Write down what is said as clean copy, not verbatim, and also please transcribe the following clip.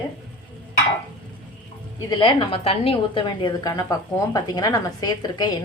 இதில் நம்ம தண்ணி ஊற்ற வேண்டியதுக்கான பக்குவம் பார்த்திங்கன்னா நம்ம சேர்த்துருக்க.